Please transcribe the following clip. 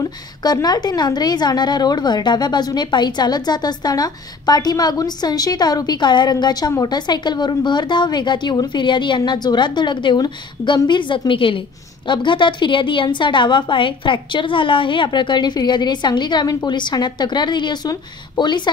कर्नाळ ते नांद्रे जाणाऱ्या रोडवर डाव्या बाजूने पायी चालत जात असताना पाठीमागून संशयित आरोपी काळ्या रंगाच्या मोटारसायकलवरून भरधाव वेगात येऊन फिर्यादी यांना जोरात धडक देऊन गंभीर जखमी केले. अपघातात फिर्यादी यांचा डावा पाय फ्रॅक्चर झाला आहे. या प्रकरणी फिर्यादीने सांगली ग्रामीण पोलीस ठाण्यात तक्रार दिली असून पोलिसांनी.